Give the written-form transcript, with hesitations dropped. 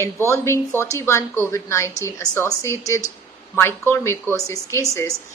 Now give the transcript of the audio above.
Involving 41 COVID-19 associated mucormycosis cases